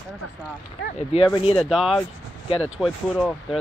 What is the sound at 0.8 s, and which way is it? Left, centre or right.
Speech, left.